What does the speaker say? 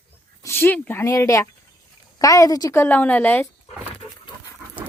शी घाणेरड्या, काय आहे ते चिखल लावून आलायस?